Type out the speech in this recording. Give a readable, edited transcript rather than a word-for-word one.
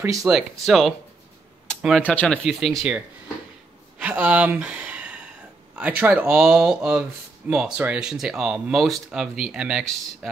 Pretty slick. So I want to touch on a few things here. I tried all of, well, sorry, I shouldn't say all, most of the MX